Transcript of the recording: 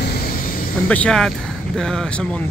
Hem baixat de la.